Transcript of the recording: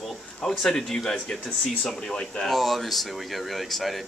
How excited do you guys get to see somebody like that? Well, obviously we get really excited.